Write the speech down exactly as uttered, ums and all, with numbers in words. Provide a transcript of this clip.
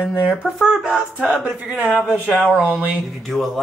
In there. Prefer a bathtub, but if you're gonna have a shower only, you could do a